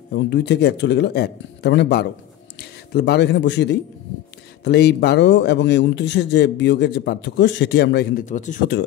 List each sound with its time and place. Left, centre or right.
0.1 s a man's voice: left
8.4 s speech: left